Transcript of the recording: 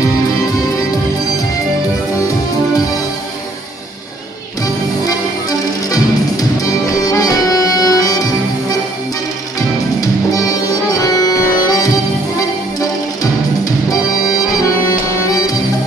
(no speech)